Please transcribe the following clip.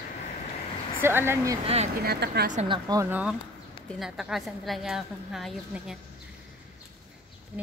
So, alam niyo na, tinatakasan ako, no? Tinatakasan talaga akong hayop na yan.